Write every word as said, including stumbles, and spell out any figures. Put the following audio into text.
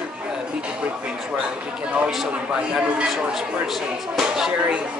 Uh, media briefings where we can also invite other resource persons sharing.